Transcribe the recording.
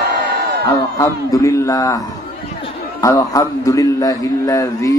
Alhamdulillah. Alhamdulillahilladzi.